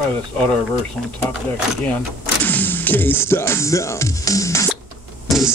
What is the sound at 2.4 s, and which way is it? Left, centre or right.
Speech, centre.